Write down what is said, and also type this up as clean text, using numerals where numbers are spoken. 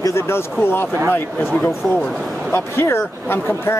Because it does cool off at night as we go forward. Up here, I'm comparing.